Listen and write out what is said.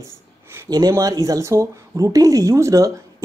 NMR is also routinely used.